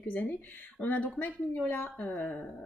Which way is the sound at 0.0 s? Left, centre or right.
Left.